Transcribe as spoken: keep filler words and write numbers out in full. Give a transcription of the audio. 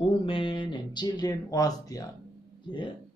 Women and children was there, যে।